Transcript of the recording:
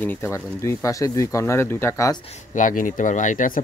নিতে পারবেন, দুই পাশে দুই কর্নারে দুইটা কাজ লাগিয়ে নিতে পারবেন। আর এটা আছে।